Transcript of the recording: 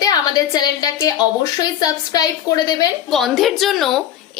আমাদের চ্যানেলটাকে অবশ্যই সাবস্ক্রাইব করে দেবেন। গন্ধের জন্য।